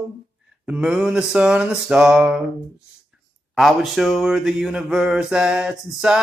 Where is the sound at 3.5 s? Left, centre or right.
Centre.